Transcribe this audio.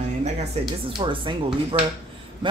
And like I said, this is for a single Libra.